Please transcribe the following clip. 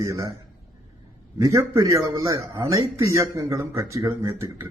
மிகப்பெரிய அளவில் அனைத்து இயக்கங்களும் கட்சிகளும் ஏத்துக்கிட்டு.